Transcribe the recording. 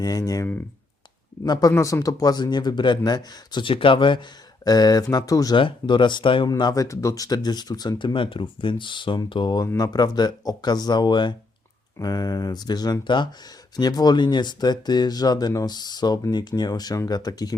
Na pewno są to płazy niewybredne. Co ciekawe, w naturze dorastają nawet do 40 cm, więc są to naprawdę okazałe zwierzęta. W niewoli niestety żaden osobnik nie osiąga takich